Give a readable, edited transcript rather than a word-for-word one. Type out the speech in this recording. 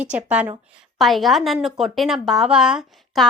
చెప్పాను. పైగా నన్ను కొట్టిన బావ.